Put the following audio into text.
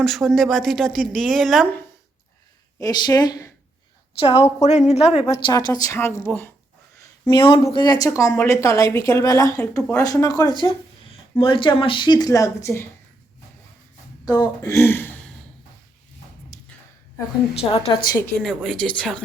সন্ধে বাতি টাতি দিয়ে এলাম, এসে চাও করে নিলাম। এবার চাটা ছাঁকবো। মেয়েও ঢুকে গেছে কম্বলের তলায়, বিকেলবেলা একটু পড়াশোনা করেছে, বলছে আমার শীত লাগছে। তো এখন চাটা ছেঁকে নেবো, এই যে ছাঁক।